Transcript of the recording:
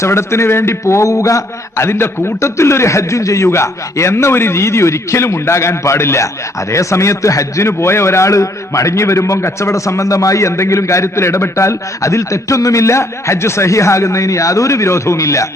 കച്ചവടത്തിന് വേണ്ടി പോവുക, അതിന്റെ കൂട്ടത്തിൽ ഒരു ഹജ്ജും ചെയ്യുക എന്ന ഒരു രീതി ഒരിക്കലും ഉണ്ടാകാൻ പാടില്ല. അതേ സമയത്ത് ഹജ്ജിന് പോയ ഒരാള് മടങ്ങി വരുമ്പം കച്ചവട സംബന്ധമായി എന്തെങ്കിലും കാര്യത്തിൽ ഇടപെട്ടാൽ അതിൽ തെറ്റൊന്നുമില്ല, ഹജ്ജ് സഹിഹാകുന്നതിന് യാതൊരു വിരോധവുമില്ല.